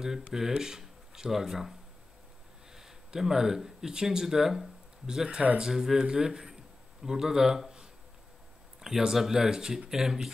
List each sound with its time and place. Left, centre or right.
0.3 s speech: centre
5.0 s a man's voice: right